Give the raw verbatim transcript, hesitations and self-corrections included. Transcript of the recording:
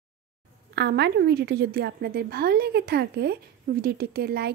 আমার ভিডিওটি যদি আপনাদের ভালো লেগে থাকে, ভিডিওটিকে লাইক।